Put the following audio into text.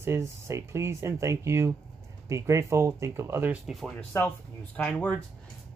Say please and thank you. Be grateful. Think of others before yourself. Use kind words.